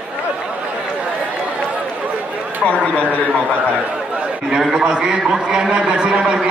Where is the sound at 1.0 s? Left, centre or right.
Right.